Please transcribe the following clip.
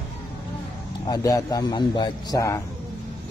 Ada taman baca.